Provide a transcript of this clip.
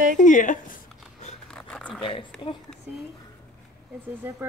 Yes. It's embarrassing. See? It's a zipper.